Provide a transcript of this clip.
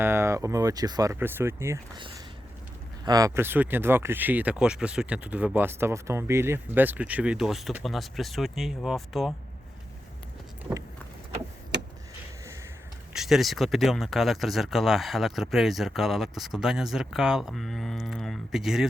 Омивачі фар присутні. Присутні два ключі і також присутня тут вебаста в автомобілі. Безключовий доступ у нас присутній в авто. 4 стеклопідйомника, електрозеркала, електропривід зеркал, електроскладання зеркал, підігрів.